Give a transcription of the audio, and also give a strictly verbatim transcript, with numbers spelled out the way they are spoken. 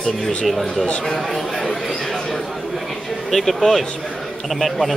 The New Zealanders. They're good boys. And I met one in